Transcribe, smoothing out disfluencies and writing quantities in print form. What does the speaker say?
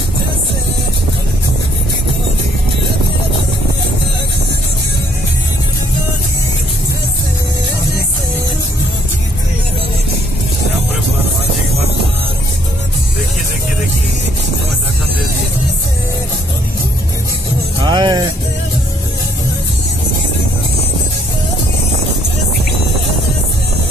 यहाँ पर हनुमान जी की बात देखिए देखिए देखिए, हमें दर्शन दे दिए। हाय।